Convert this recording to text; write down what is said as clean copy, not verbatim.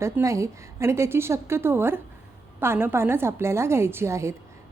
नाहीत आणि त्याची शक्यतोवर पानं पानंच आपल्याला घ्यायची आहेत.